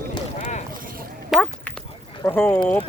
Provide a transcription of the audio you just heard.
ป๊อก โอ้โห